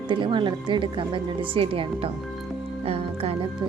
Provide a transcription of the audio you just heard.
വളർത്തിയെടുക്കാൻ പറ്റുന്നൊരു ചെടിയാണ് കേട്ടോ. കാരണം ഇപ്പോൾ